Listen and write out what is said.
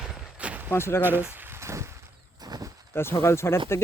500 টাকা রোজ। তা সকাল 6টার থেকে।